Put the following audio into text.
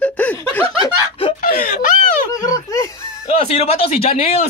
Oh, sino ba to? Si Janil?